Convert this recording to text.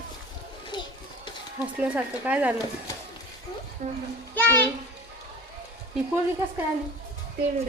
हसण्यासारखं काय झालं? ही पोरगी कसं काय आली? ते.